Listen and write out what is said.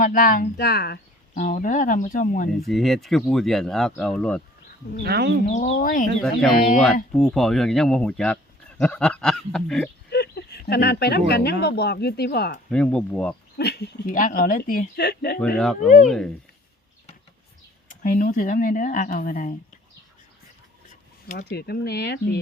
อดล่าง จ้า เอาเด้อท่านผู้ชมม่วน นี่สิเฮ็ดคือผู้เดียนอักเอารถ เอ้า โอ้ย แต่เจ้าอาวาสปู่พ่อยังบ่ฮู้จัก ขนาดไปนำกันยังบ่บอกอยู่ติพ่อ ยังบ่บอก สิอักเอาเลยติ เพิ่นอักเอาเลย ให้หนูถือนำแหน่เด้อ อักเอาก็ได้ ขอถือนำแหน่ติ